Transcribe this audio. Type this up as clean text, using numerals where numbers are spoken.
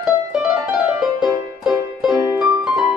(no speech)